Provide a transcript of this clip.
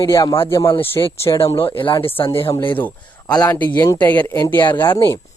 Media మాధ్యమాలను Sheikh చేయడంలో ఎలాంటి సందేహం లేదు. అలాంటి యంగ్ టైగర్ ఎన్టీఆర్ గారిని